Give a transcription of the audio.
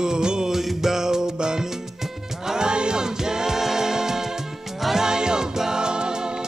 Ìgbà ó bá mi. Ara yóò jẹ́, ara yóò gbà.